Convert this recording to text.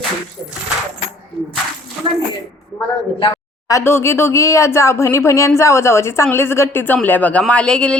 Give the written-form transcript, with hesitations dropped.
दोघी दोघी या जा भणी भणी आणि जावा जावाची चांगलीच गट्टी जमल्या बघा. माले गेले.